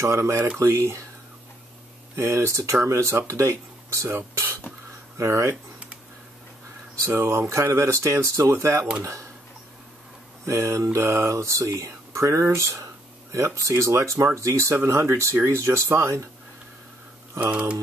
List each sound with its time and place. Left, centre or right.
0.0 s speech: right
2.2 s speech: right
4.0 s speech: right
7.1 s speech: right
10.4 s speech: right
17.5 s speech: right